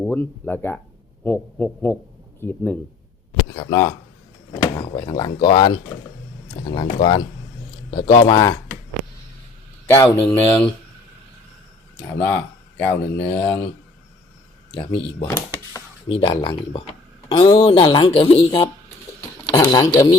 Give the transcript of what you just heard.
0แล้วก็666-1นะครับเนาะ เอาไปทางหลังก่อน ไปทางหลังก่อน แล้วก็มา 911นะครับเนาะ911อยากมีอีกบ่ มีด้านหลังอีกบ่เออด้านหลังก็มีครับ ด้านหลังก็มี